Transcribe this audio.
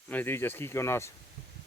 Ось дивіться, скільки у нас.